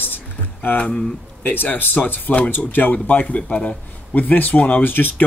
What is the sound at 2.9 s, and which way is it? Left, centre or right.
Speech, left.